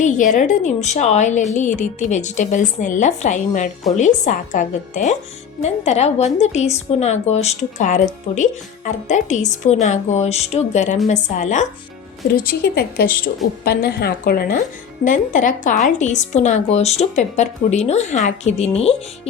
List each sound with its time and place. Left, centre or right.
0.0 s a woman's voice: left